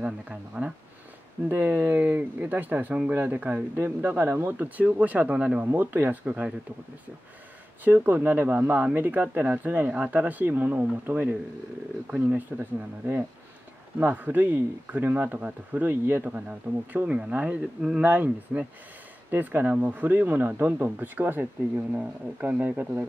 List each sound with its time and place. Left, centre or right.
0.0 s speech: centre
1.5 s speech: right
5.6 s speech: right
7.8 s speech: right
12.4 s speech: right
16.3 s speech: right